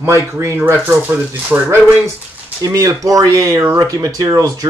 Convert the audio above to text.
Mike Green retro for the Detroit Red Wings. Emile Poirier rookie materials.